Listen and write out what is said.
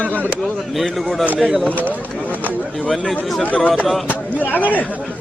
నీళ్లు కూడా లేవు. ఇవన్నీ చూసిన తర్వాత.